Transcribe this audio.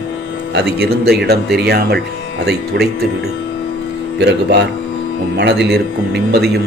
அது இருந்த இடம் தெரியாமல் அதை துடைத்து விடு. பிறகு பார், உன் மனதில் இருக்கும் நிம்மதியும்.